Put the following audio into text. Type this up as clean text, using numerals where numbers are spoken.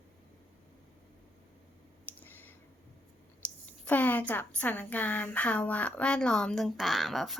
แฟร์กับสถานการณ์ภาวะแวดล้อมต่างๆแบบ